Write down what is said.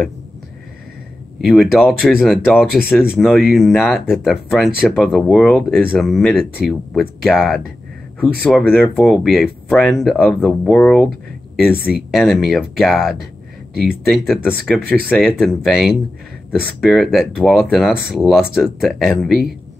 You adulterers and adulteresses, know you not that the friendship of the world is enmity with God? Whosoever therefore will be a friend of the world is the enemy of God. Do you think that the scripture saith in vain, the spirit that dwelleth in us lusteth to envy?